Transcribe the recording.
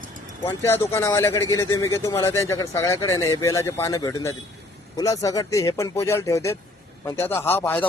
कोणत्या दुकानावाल्याकडे गेले तुम्ही की तुम्हाला त्यांच्याकडे सगळ्याकडे ना हे बेलाचे पानं भेटून जातील. फुला सकट ते हे पण पूजाला ठेवतात, पण त्याचा हा फायदा.